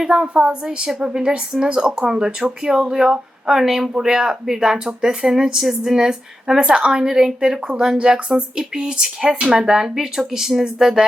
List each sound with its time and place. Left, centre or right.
0.0 s speech: centre